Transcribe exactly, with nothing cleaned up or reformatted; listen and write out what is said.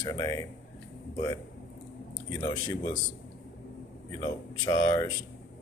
Her name, but you know, she was, you know, charged.